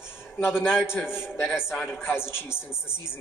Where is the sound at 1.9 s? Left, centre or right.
Left.